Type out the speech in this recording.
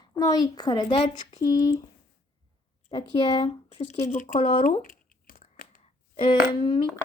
No i kredeczki takie wszystkiego koloru.